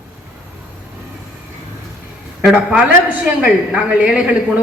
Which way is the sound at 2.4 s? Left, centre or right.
Centre.